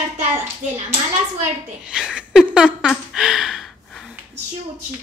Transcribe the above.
Descartadas de la mala suerte. Chuchi.